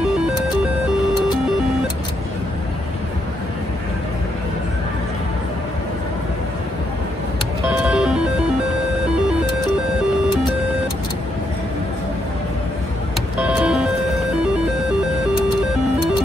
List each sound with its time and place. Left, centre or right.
7.7 s music: centre
13.4 s music: centre